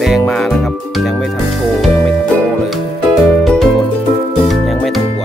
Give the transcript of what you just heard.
ดงมานะครับยังไม่ทันโชว์ยังไม่ทันโม้เลย คน ยังไม่ทันอวด